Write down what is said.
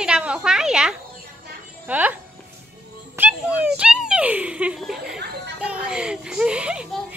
Đi đâu mà khoái vậy? Hả?